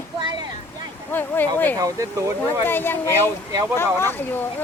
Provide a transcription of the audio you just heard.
โอ้ยโอ้ยโอ้ย เฒ่าแต่โต หัวใจยัง แอว แอวบ่เฒ่านะ อยู่